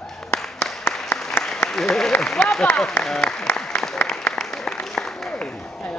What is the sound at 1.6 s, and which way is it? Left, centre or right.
Applause, centre.